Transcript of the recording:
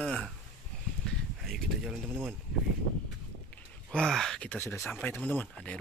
Ayo kita jalan teman-teman. Wah, kita sudah sampai teman-teman. Ada.